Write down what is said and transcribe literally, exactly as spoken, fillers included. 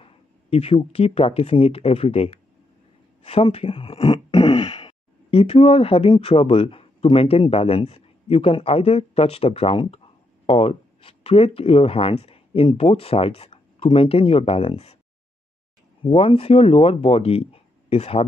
If you keep practicing it every day. Some If you are having trouble to maintain balance, you can either touch the ground or spread your hands in both sides to maintain your balance. Once your lower body is